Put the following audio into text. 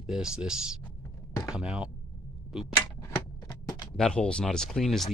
This will come out. Boop. That hole's not as clean as the